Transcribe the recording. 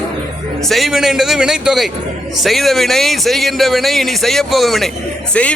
செய்வினைன்றது வினைத்தொகை. செய்த வினை, செய்கின்ற வினை, இனி செய்ய போகும் வினை.